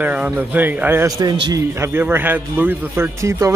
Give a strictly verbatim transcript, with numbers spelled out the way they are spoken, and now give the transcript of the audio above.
There on the thing, I asked Angie, have you ever had Louis the thirteenth over